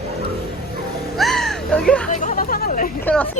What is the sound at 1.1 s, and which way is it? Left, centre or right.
Music, centre.